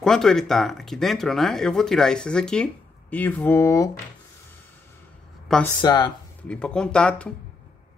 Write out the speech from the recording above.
Enquanto ele tá aqui dentro, né? Eu vou tirar esses aqui e vou passar limpa contato.